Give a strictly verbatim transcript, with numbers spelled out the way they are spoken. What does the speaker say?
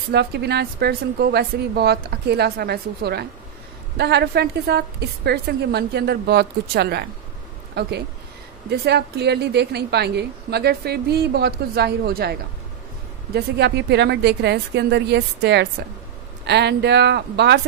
Love के बिना इस पर्सन को वैसे भी बहुत अकेला सा महसूस हो रहा है। The hierophant के साथ इस पर्सन के मन के अंदर बहुत कुछ चल रहा है, ओके? जैसे आप क्लियरली देख नहीं पाएंगे मगर फिर भी बहुत कुछ जाहिर हो जाएगा। जैसे कि आप ये पिरामिड देख रहे हैं, इसके अंदर ये स्टेयर्स है एंड uh, बाहर से।